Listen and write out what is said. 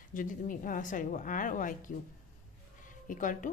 যদি তুমি, sorry, R Y cube equal to.